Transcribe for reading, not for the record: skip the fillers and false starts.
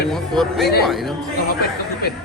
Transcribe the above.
หัวโคตรไม่ไหวเนอะ คำว่าเป็ดก็คือเป็ด